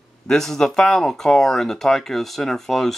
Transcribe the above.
This is the final car in the Tyco Centerflo